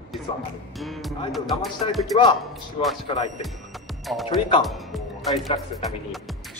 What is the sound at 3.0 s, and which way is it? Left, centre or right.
Speech, left.